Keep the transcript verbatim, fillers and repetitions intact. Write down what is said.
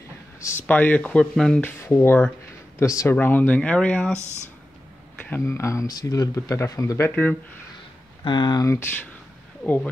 Spy equipment for the surrounding areas. Can um, see a little bit better from the bedroom. And over.